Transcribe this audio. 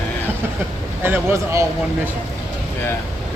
And it wasn't all one mission. Yeah.